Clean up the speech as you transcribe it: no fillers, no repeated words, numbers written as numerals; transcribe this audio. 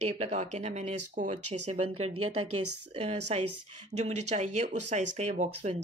Tape लगा के ना मैंने इसको अच्छे से बंद कर दिया ताकि इस साइज़ जो मुझे चाहिए उस साइज़ का ये बॉक्स बन।